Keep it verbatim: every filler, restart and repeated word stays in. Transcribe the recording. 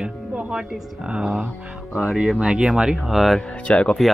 बहुत टेस्टी। और ये मैगी हमारी और चाय कॉफ़ी।